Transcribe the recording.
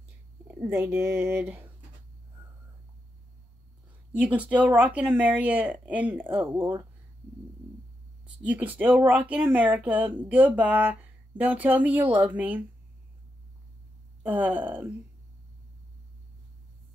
They did You Can Still Rock in America, in, oh Lord. You Can Still Rock in America, Goodbye, Don't Tell Me You Love Me.